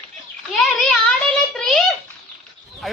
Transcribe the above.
ಏ ರೀ, ಆಡೆಲ್ಲೈತ್ರಿ?